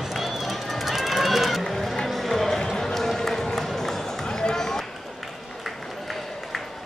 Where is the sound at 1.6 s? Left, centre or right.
Centre.